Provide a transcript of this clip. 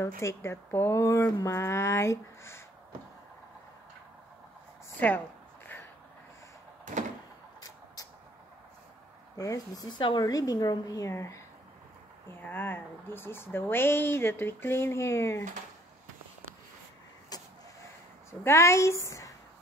Take that for myself. Yes, this is our living room here. Yeah, this is the way that we clean here. So guys,